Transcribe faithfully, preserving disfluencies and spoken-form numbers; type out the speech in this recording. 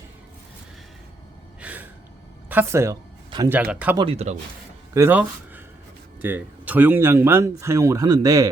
탔어요. 단자가 타버리더라고요. 그래서 이제 저용량만 사용을 하는데.